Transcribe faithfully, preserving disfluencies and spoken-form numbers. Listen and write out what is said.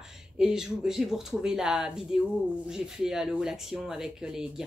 Et je, vous, je vais vous retrouver la vidéo où j'ai fait le haul action avec les guirlandes.